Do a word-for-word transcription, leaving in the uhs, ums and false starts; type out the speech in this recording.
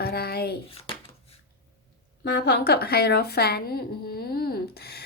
อะไร มาพร้อมกับ Hierophant